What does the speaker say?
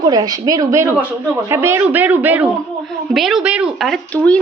করে আসি। বেরু বেরু, হ্যাঁ বেরু বেরু বেরু বেরু বেরু। আরে তুই।